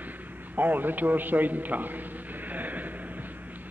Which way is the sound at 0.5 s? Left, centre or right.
Right.